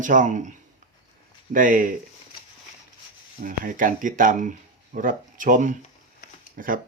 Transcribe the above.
ช่อง ได้ ให้การติดตามรับชม นะครับ